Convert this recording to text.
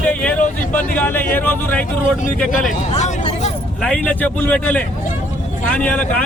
ఏ రోజు ఇబ్బంది కాలే, ఏ రోజు రైతులు రోడ్డు మీదకి ఎక్కలే, లైన్ల చెప్పులు పెట్టలే. కానీ అలా.